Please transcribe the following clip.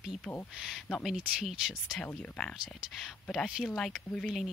People, not many teachers tell you about it. But I feel like we really need